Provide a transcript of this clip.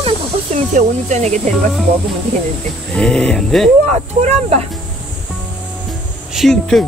더 컸으면 쟤 오늘 저녁에 데려가서 먹으면 되는데. 에이, 안 돼. 우와, 토란 봐. 씨, 저.